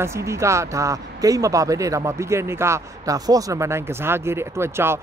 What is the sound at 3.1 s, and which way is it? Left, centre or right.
Speech, right.